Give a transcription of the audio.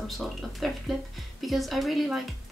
Some sort of thrift flip because I really like